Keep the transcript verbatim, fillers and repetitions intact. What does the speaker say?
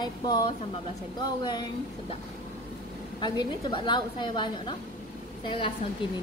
Ipo, sambal belacan goreng, sedap. Pagi ni sebab lauk saya banyak dah. Saya rasa gini.